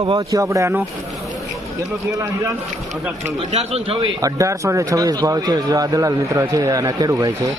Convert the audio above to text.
ભાવ થયો આપણે આનો? 1826 ભાવ છે. જો આ દલાલ મિત્ર છે અને ખેડૂભાઈ છે.